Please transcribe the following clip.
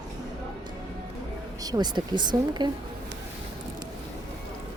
Ще ось такі сумки.